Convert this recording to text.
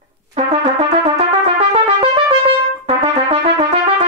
(no speech)